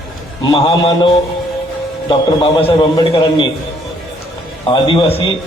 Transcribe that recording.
महामानव डॉक्टर बाबासाहेब आंबेडकरांनी आदिवासी.